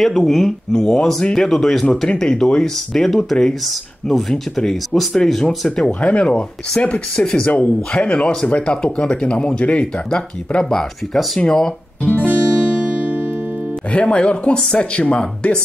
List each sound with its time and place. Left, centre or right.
0.2 s speech: centre
5.9 s speech: left
6.8 s guitar: left
7.2 s speech: centre
7.4 s speech: left
11.3 s speech: centre
12.0 s guitar: left
12.3 s music: right
14.0 s speech: left